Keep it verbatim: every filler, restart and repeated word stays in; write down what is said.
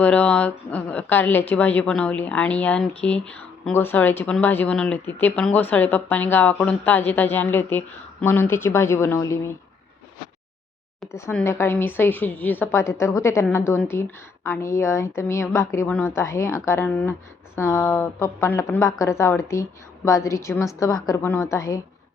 वर कारल्याची भाजी बनवली आणि आणखी गोसावळ्याची पण भाजी बनवली होती. ते पण गोसावळे पप्पांनी गावाकडून ताजे ताजे आणले होते, म्हणून त्याची भाजी बनवली मी. इथं संध्याकाळी मी सईशूची चपात्या तर होते त्यांना दोन तीन, आणि इथं मी भाकरी बनवत आहे, कारण पप्पांना पण भाकरच आवडती. बाजरीची मस्त भाकर बनवत आहे.